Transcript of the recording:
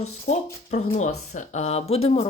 Гороскоп, прогноз. Будемо.